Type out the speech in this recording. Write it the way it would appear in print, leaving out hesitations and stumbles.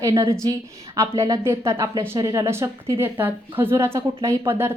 Energy आपल्याला देतात, आपल्या शरीराला शक्ती देतात. खजुराचा कुठलाही पदार्थ.